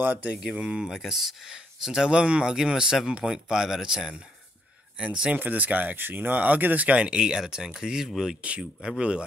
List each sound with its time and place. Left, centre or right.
0.0 s speech: right
0.6 s speech: centre
5.3 s speech: right; by 9.2 s centre